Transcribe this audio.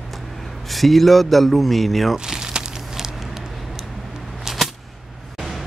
Filo d'alluminio.